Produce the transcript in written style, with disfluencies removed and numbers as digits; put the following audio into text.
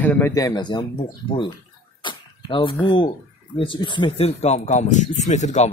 Eləmək dəyməz. Yəni budur. Yəni bu neçə 3 metr qamış, 3 metr qamış.